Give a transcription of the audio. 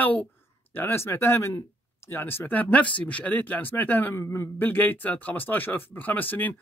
يعني أنا سمعتها بنفسي، مش قريت، يعني سمعتها من بيل جيتس سنة 15، من 5 سنين.